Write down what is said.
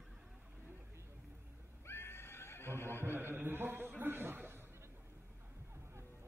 On vous rappelle la date de naissance, le 6 mars.